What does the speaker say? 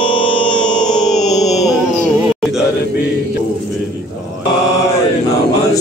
इधर भी मेरी। नमः।